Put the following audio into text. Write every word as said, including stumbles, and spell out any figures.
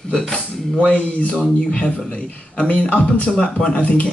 that weighs on you heavily. I mean, up until that point, I think it